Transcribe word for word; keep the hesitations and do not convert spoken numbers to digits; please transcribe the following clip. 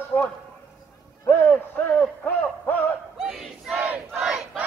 One. They say cut back. We say fight back.